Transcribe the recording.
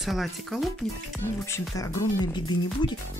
Салатика лопнет, ну, в общем-то, огромной беды не будет.